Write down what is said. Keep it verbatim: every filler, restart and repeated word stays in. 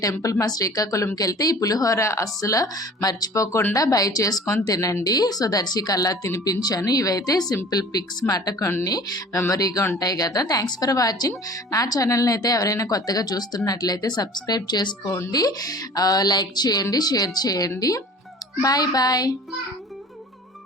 Temple మా శ్రీకాకుళంకి వెళ్తే ఈ పులిహోర అస్సలు మర్చిపోకుండా బై చేసుకొని తినండి. సో దర్శికి అలా తినిపించాను. ఇవైతే సింపుల్ పిక్స్ మాట, కొన్ని మెమరీగా ఉంటాయి కదా. Thanks for watching. నా ఛానల్ని అయితే ఎవరైనా కొత్తగా చూస్తున్నట్లయితే సబ్స్క్రైబ్ చేసుకోండి, లైక్ చేయండి, షేర్ చేయండి. Bye bye.